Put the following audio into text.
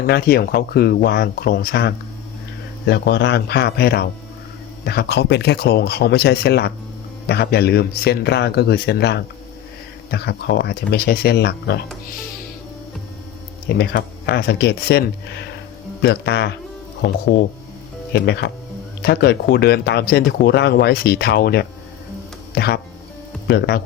หน้าที่ของเขาคือวางโครงสร้าง แล้วก็ร่างภาพให้เรา นะครับเขาเป็นแค่โครงเขาไม่ใช่เส้นหลักนะครับ อย่าลืมเส้นร่างก็คือเส้นร่าง นะครับเขาอาจจะไม่ใช่เส้นหลักเนาะ เห็นไหมครับสังเกตเส้น เปลือกตาของครู เห็นไหมครับ ถ้าเกิดครูเดินตามเส้นที่ครูร่างไว้สีเทาเนี่ย นะครับ เปลือกตา